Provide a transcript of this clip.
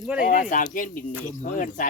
เพราะว่าสางเพียงดินนี่เขาเอิ้นสาง